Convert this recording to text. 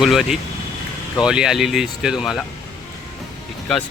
गुलवधी trolley आलेली दिसते तुम्हाला. इतका.